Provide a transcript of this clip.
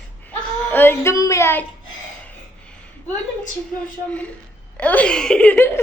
Öldüm biraz. Böyle mi çekiyor şu an beni?